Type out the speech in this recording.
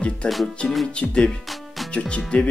Igitariro kinini cy'idebe. Icyo kidebe.